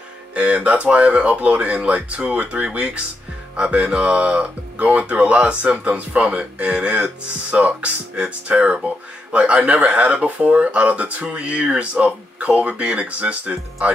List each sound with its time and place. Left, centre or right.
0.3 s speech: right